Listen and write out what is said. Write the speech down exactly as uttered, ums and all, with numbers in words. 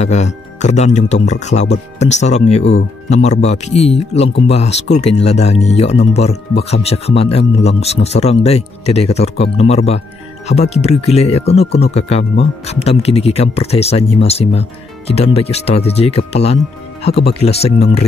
Ka kerdan jong tong merklau bat pensarong ye u nomor ba pi long kumba school ken ladangi yo nomor ba kham sha khaman em long sngosarong dai te de ka torkom nomor ba haba ki bru kile ya kono kono ka kam ma kham tam kini ki kam perthai san hima sima ki don baik strategi ke plan ha ka ba kila seng nong.